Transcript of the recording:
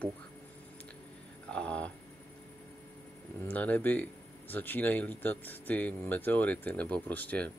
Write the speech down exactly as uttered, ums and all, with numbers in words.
Puch. A na nebi začínají lítat ty meteority, nebo prostě.